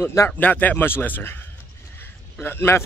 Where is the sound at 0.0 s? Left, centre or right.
Left.